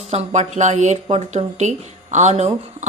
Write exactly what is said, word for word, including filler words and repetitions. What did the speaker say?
పట్ల ఏర్పడుతుంటే అను.